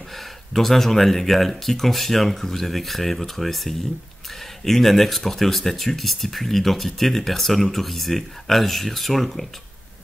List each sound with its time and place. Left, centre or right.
0.1 s speech: centre